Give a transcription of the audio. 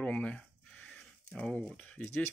Огромные. Вот. И здесь